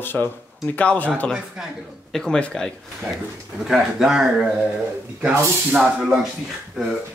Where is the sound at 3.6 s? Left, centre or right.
Centre.